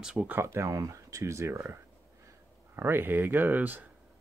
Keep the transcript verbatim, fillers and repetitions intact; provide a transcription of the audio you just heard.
Will cut down to zero. All right, here goes.